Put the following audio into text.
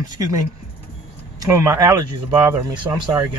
Excuse me. Oh, my allergies are bothering me, so I'm sorry, guys.